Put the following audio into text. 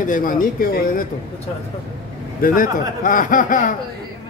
¿De Manique o de Neto? De Neto.